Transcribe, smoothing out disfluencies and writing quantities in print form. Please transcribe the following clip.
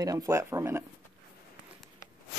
Lay down flat for a minute.